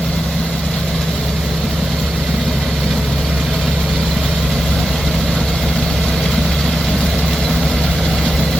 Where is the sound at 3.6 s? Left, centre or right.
Centre.